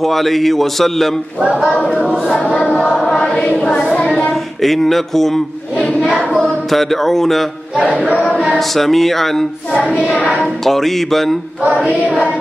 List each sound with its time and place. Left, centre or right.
0.0 s female singing: centre
2.3 s a sound: centre
4.3 s speech: centre
5.9 s a sound: centre
6.4 s mantra: centre
8.1 s choir: left
8.5 s female singing: centre